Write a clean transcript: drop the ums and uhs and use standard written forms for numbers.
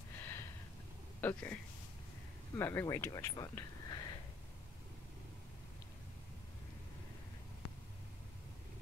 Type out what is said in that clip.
Okay. I'm having way too much fun.